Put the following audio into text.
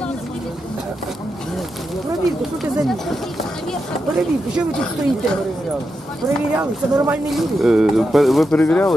Провірте, що це за люди? Перевірте, що ви тут стоїте? Перевіряли, це нормальні люди. Ви перевіряли?